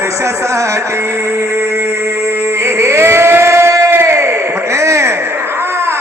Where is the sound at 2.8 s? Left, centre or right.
Right.